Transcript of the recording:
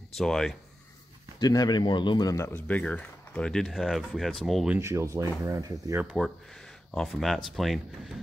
So I didn't have any more aluminum that was bigger, but I did have, we had some old windshields laying around here at the airport off of Matt's plane.